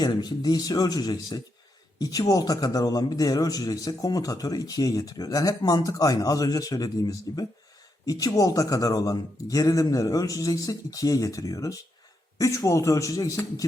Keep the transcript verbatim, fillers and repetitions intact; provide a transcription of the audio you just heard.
Diyelim ki D C ölçeceksek, iki volta kadar olan bir değer ölçeceksek komutatörü ikiye getiriyoruz. Yani hep mantık aynı. Az önce söylediğimiz gibi iki volta kadar olan gerilimleri ölçeceksek ikiye getiriyoruz. üç volt ölçeceksek iki.